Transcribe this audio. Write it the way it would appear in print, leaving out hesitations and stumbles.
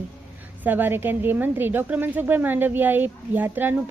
સવારે કેન્દ્રીય મંત્રી ડોક્ટર મનસુખભાઈ માંડવિયાએ યાત્રાનું